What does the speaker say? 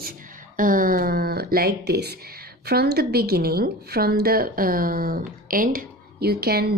Like this. From the beginning, from the end, you can